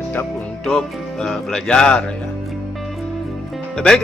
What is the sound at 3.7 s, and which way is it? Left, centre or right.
Speech, centre.